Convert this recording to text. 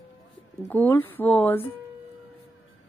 Golf was.